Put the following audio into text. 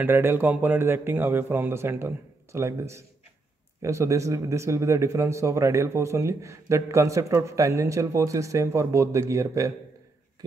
And radial component is acting away from the center. So like this. Okay, so this will be the difference of radial force only. That concept of tangential force is same for both the gear pair. Okay.